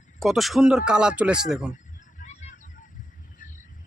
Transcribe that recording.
কত সুন্দর কালার চলে এসেছে দেখুন।